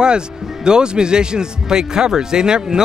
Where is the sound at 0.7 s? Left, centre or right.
Right.